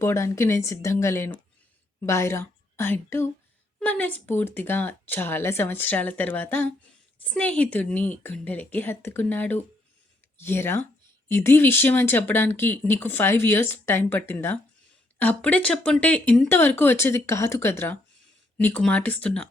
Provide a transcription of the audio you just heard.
పోవడానికి నేను సిద్ధంగా లేను. బాయ్రా అంటూ మనస్ఫూర్తిగా చాలా సంవత్సరాల తర్వాత స్నేహితుడిని గుండెలకి హత్తుకున్నాడు. ఎరా, ఇది విషయం అని చెప్పడానికి నీకు 5 years time పట్టిందా? అప్పుడే చెప్పుంటే ఇంతవరకు వచ్చేది కాదు కదరా. నీకు మాటిస్తున్నా.